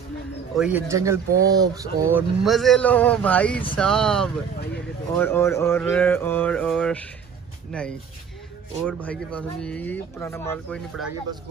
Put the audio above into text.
और ये जंगल पॉप्स और मज़े लो भाई साहब। और नहीं, और भाई के पास अभी पुराना माल कोई नहीं पड़ा, ये बस।